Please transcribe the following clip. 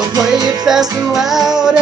Play it fast and loud.